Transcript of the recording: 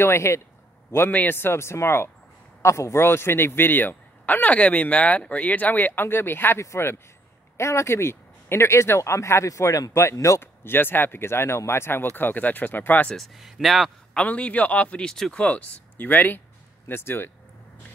Gonna hit 1 million subs tomorrow off a world trending video. I'm not gonna be mad or irritated. I'm gonna be happy for them. And I'm not gonna be, and there is no I'm happy for them, but nope, just happy because I know my time will come because I trust my process. Now, I'm gonna leave y'all off with these two quotes. You ready? Let's do it.